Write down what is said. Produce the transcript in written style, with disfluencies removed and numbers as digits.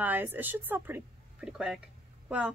It should sell pretty quick. Well,